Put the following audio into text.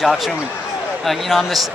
Jock Shumate. You know, I'm this.